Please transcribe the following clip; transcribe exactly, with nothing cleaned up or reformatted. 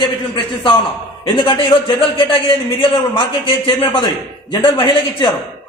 చెప్పి మేము ప్రశ్నిస్తా ఉన్నాం. ఎందుకంటే ఈరోజు జనరల్ కేటగిరీ అనేది మిర్యాల మార్కెట్ చైర్మన్ పదవి జనరల్ మహిళకి ఇచ్చారు.